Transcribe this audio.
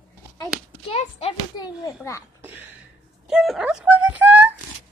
I guess everything went black. Did an earthquake occur?